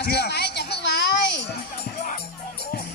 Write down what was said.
เชือก ไว้จับเชือกไว้